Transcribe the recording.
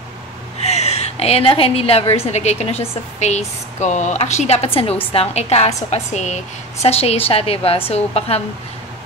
Ayan na, candy lovers. Nilagay ko na siya sa face ko. Actually, dapat sa nose lang. Eh, kaso kasi, sachet siya, diba? So, baka